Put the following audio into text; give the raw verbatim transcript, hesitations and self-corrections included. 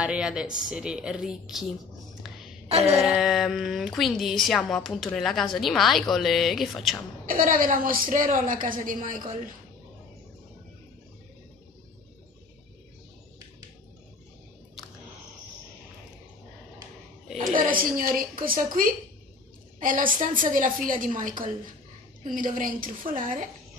Ad essere ricchi. Allora. Ehm, quindi siamo appunto nella casa di Michael e che facciamo? E ora ve la mostrerò la casa di Michael. E... Allora signori, questa qui è la stanza della figlia di Michael. Non mi dovrei intrufolare.